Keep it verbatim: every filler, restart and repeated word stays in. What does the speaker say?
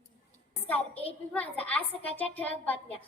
नमस्कार, एबीपी माझा. आज सकाळच्या ठळक बातम्या.